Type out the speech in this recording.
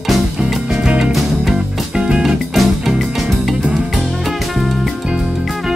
(no speech)